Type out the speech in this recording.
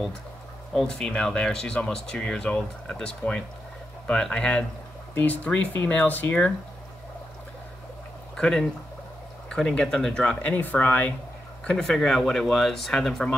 Old female there. She's almost 2 years old at this point. But I had these three females here. Couldn't get them to drop any fry. Couldn't figure out what it was. Had them for